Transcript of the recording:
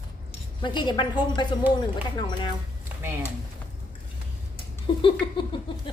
เมื่อกี้เนี่ยบรรทมไปชั่วโมงหนึ่งมาจากหนองมะนาว แม่น.